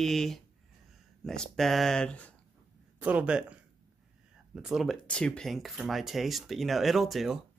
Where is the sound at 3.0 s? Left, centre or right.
Centre.